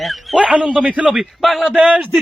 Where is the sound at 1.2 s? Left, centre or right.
Centre.